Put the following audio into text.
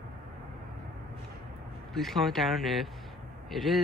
Please comment down if it